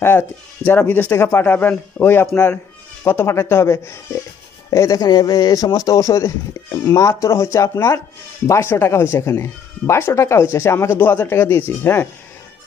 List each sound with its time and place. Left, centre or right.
0.7 s speech: left
5.0 s speech: left